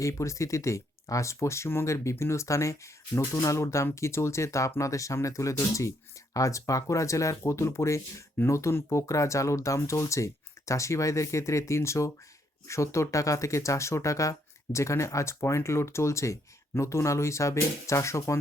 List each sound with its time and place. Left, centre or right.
0.0 s speech: left